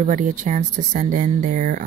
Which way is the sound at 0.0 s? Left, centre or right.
Right.